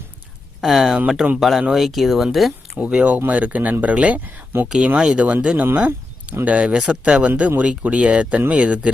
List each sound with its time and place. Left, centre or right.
0.6 s speech: centre
2.7 s speech: centre